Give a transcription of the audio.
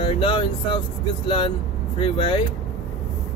We are now in South Gippsland Freeway.